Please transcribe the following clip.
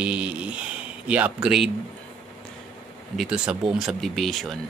I-upgrade dito sa buong subdivision.